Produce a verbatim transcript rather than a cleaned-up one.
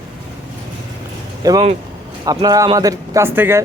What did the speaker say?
এবং আপনারা আমাদের কাছ থেকে।